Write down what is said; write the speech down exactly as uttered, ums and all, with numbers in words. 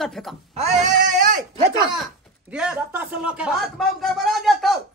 फेंका। ए ए ए फेंका। देख जत्ता से लके बात बहुत गड़बड़ा देतौ।